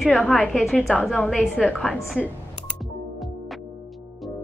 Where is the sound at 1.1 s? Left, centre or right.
Centre.